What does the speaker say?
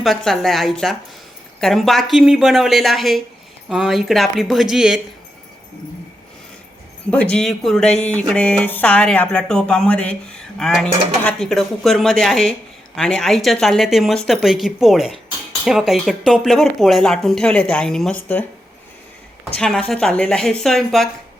स्वयंपाक चाललाय आईचा, कारण बाकी मी बनवलेला आहे. इकडं आपली भजी आहेत, भजी, कुरडई, इकडे सार आहे आपला टोपामध्ये आणि भात इकडं कुकरमध्ये आहे. आणि आईच्या चालल्या ते मस्तपैकी पोळ्या. हे बघा, इकडं टोपल्याभर पोळ्या लाटून ठेवल्या त्या आईने. मस्त छान असा चाललेला आहे स्वयंपाक.